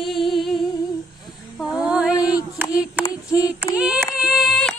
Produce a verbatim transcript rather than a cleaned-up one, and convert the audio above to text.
ঐ খিটি খিটি।